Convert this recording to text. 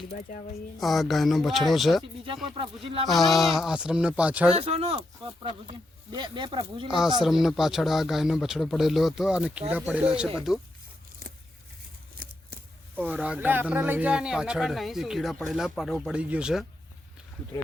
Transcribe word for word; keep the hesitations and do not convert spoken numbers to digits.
આ ગાયનો બછડો છે. બીજા કોઈ પ્રભુજી. આ આશ્રમને પાછળ સોનો પ્રભુજી, બે બે પ્રભુજી. આ આશ્રમને પાછળ આ ગાયનો બછડો પડેલો હતો અને કીડા પડેલા છે બધું. ઓર આ ગરદનમાં બી પાછળ એ કીડા પડેલા, પાડો પડી ગયો છે.